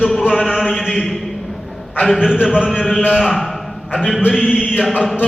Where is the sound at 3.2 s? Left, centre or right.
Centre.